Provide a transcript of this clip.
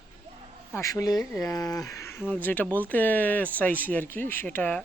আসলে যেটা বলতে চাইছি আর কি, সেটা।